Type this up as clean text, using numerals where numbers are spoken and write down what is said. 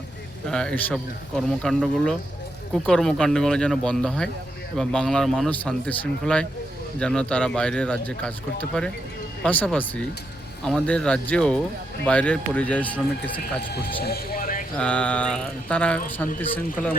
এসব কর্মকাণ্ডগুলো, কুকর্মকাণ্ডগুলো যেন বন্ধ হয় এবং বাংলার মানুষ শান্তি শৃঙ্খলায় যেন তারা বাইরের রাজ্যে কাজ করতে পারে। পাশাপাশি আমাদের রাজ্যেও বাইরের পরিযায়ী শ্রমিক এসে কাজ করছেন, তারা শান্তি শৃঙ্খলার।